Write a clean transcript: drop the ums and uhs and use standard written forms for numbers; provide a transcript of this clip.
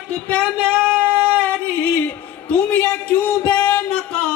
पे मेरी तुम ये क्यों बेनकाब।